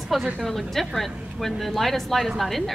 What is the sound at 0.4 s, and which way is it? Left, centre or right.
Speech, centre.